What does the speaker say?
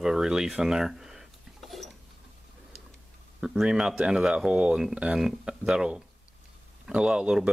A relief in there. Ream out the end of that hole, and that'll allow a little bit.